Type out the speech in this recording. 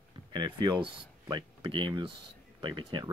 And it feels like the game is like they can't.